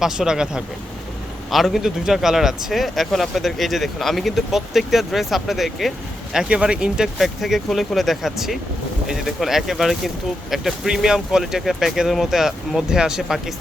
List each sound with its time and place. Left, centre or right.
0.0 s speech: centre
1.5 s speech: centre
6.5 s speech: centre
7.4 s speech: centre